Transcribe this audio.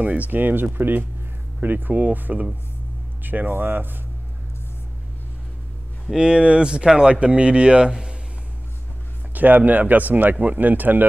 Some of these games are pretty cool for the Channel F. And this is kind of like the media cabinet. I've got some like Nintendo.